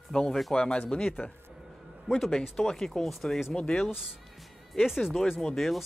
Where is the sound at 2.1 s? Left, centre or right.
Centre.